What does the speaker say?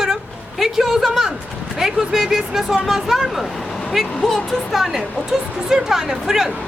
Peki o zaman Beykoz Belediyesi'ne sormazlar mı? Peki bu 30 tane, 30 küsür tane fırın.